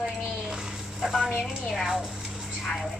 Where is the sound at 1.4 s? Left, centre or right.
Centre.